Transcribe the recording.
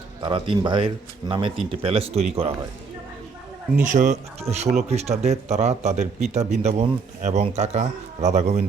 তারা তিন ভাইয়ের নামে তিনটি প্যালেস তৈরি করা হয়। 1916 খ্রিস্টাব্দে তারা তাদের পিতা বৃন্দাবন এবং কাকা রাধাগোবিন্দ।